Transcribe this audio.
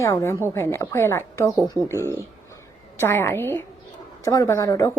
ယောက်တည်းမဟုတ်ဖ ဲနဲ့ အဖွဲ့လိုက်တောခိုမှုတွေကြားရတယ်။ကျမတို့ဘက်ကတော့တောခို